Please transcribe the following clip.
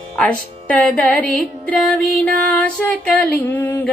ಅಷ್ಟದರಿದ್ರ ವಿನಾಶಕಲಿಂಗ.